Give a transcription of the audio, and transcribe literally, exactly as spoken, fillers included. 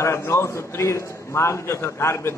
नौ सूत्री मांग जो सरकार में।